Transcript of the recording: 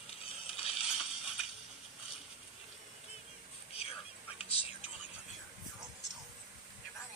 Sheriff, I can see your dwelling from here. You're almost home.